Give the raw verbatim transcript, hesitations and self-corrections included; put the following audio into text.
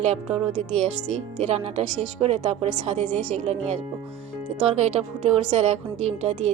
Laptop রোদে দিয়ে আসছি। তো রান্নাটা শেষ করে তারপরে ছাদে যেয়ে সেগুলো নিয়ে আসবো। তো তরকারিটা ফুটে উঠছে আর এখন ডিমটা দিয়ে।